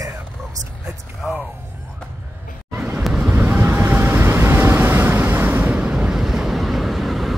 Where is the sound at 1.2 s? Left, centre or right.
Centre.